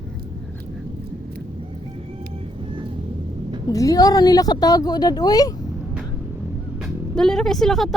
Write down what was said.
Dili ora nila katago dad uy. Dali ra kay sila katago.